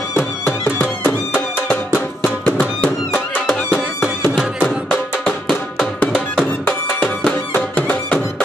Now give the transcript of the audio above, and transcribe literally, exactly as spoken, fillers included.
एकदम।